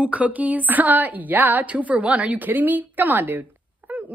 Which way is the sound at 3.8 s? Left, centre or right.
Right.